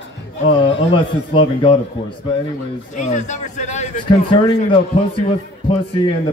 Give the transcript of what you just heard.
Unless it's loving God, of course. But anyways, concerning the pussy with pussy and the